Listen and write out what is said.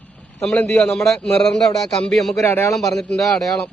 നമ്മൾ എന്ത് ചെയ്യുക, നമ്മുടെ മിററിന്റെ അവിടെ ആ കമ്പി നമുക്കൊരു അടയാളം പറഞ്ഞിട്ടുണ്ട്. ആ അടയാളം.